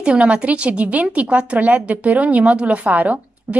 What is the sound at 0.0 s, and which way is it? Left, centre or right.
Speech, centre.